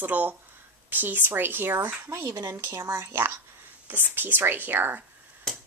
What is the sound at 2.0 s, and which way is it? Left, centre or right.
Speech, right.